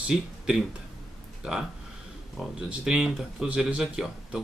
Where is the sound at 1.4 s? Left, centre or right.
Centre.